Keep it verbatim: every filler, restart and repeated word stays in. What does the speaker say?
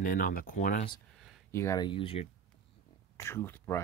And then on the corners, you gotta use your toothbrush.